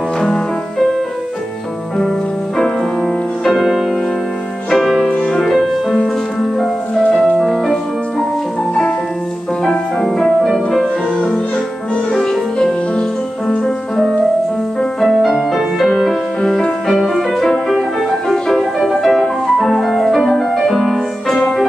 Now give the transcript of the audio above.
(no speech)